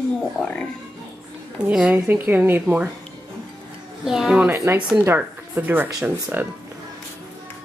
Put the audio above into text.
More. Yeah, I think you're gonna need more. Yeah. You want it nice and dark, the directions said.